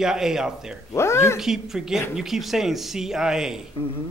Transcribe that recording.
Out there. What? You keep forgetting. You keep saying CIA.